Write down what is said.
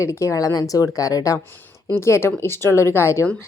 ചെടിക്ക് വെള്ളം നനച്ച് കൊടുക്കാറ് കേട്ടോ. എനിക്ക് ഏറ്റവും ഇഷ്ടമുള്ളൊരു കാര്യം.